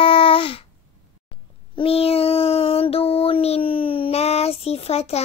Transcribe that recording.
من دون الناس.